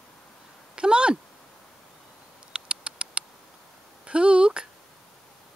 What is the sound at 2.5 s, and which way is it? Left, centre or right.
Mouse, right.